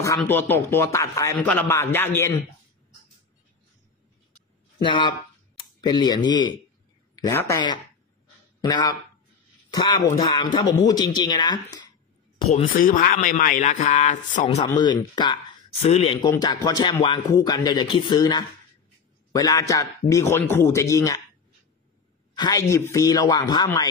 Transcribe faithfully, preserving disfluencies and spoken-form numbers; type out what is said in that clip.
ทำตัวตกตัวตัดอะไรมันก็ลำบากยากเย็น นะครับเป็นเหรียญที่ แล้วแต่ นะครับ ถ้าผมถามถ้าผมพูดจริงๆนะ ผมซื้อพระใหม่ๆราคาสองสามหมื่นกะซื้อเหรียญกงจักรพ่อแช่มวางคู่กันเดี๋ยวจะคิดซื้อนะ เวลาจะมีคนขู่จะยิงอ่ะ ให้หยิบฟรีระหว่างพระใหม่